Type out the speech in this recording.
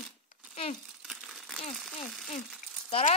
Вторая.